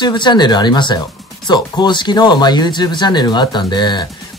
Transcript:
チャンネルありましたよ。そう、公式の、まあ、YouTube チャンネルがあったんで、